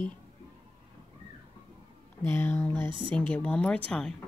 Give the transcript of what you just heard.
Now let's sing it one more time.